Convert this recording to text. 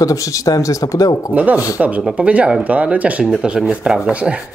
To przeczytałem, co jest na pudełku. No dobrze, dobrze, no powiedziałem to, ale cieszy mnie to, że mnie sprawdzasz.